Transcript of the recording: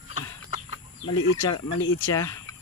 Maliit siya, maliit siya.